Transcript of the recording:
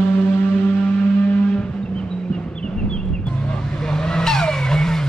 (no speech)